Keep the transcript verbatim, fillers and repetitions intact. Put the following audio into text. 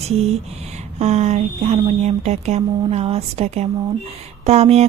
আর হারমোনিয়ামটা কেমন, আওয়াজটা কেমন। তা আমি।